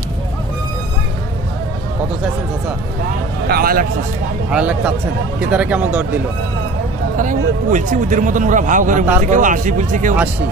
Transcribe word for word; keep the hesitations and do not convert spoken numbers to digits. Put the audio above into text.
কত চাইছেন চাচা? আড়াই লাখ চাচ্ছে। আড়াই লাখ চাচ্ছেন। ক্রেতারা কেমন দর দিল? তারা বলছি ওদের মতন ওরা ভাও করে বলছে, কেউ আশি বলছে, কেউ আশি।